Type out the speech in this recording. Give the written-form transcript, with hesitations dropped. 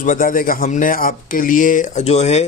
बता दें कि हमने आपके लिए जो है।